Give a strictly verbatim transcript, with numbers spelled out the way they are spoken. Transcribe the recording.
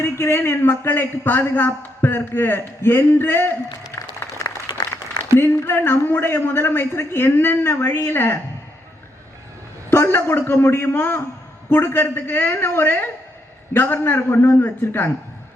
இருக்கிறேன் என் மக்களை பாதுகாப்பதற்கு என்று நின்ற நம்முடைய முதலமைச்சருக்கு என்னென்ன வழியில தொல்லை கொடுக்க முடியுமோ கொடுக்கறதுக்குன்னு ஒரு கவர்னர் கொண்டு வந்து வச்சிருக்காங்க.